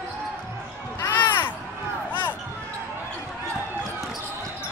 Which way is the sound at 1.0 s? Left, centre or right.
Left.